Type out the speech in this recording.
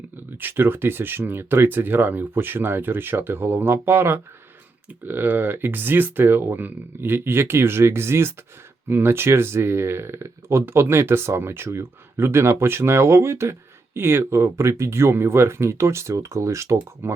4000 30 грамів починають ричати головна пара. Екзісти, он, який вже екзіст на черзі, одне й те саме чую. Людина починає ловити, і при підйомі верхній точці, от коли шток.